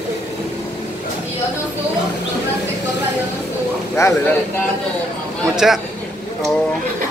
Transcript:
Y yo no subo, por más que corra, yo no subo. Dale, dale. Mucha. Oh.